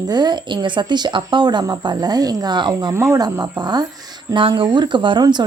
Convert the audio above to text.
எங்கள் சதீஷ் அப்பாவோட அம்மா அப்பா இல்லை, அவங்க அம்மாவோட அம்மா அப்பா. நாங்கள் ஊருக்கு வரோன்னு.